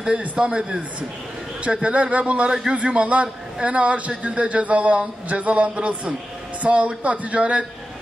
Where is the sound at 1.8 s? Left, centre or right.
Right.